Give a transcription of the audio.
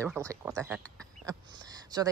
They were like, what the heck? So they